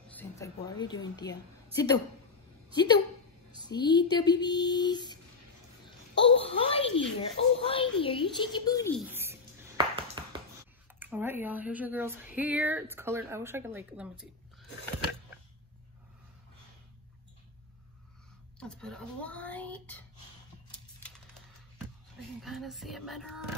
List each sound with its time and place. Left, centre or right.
0.1 s a woman's voice: centre
9.1 s ping: centre
11.4 s speech: centre
18.6 s speech: centre
22.4 s speech: centre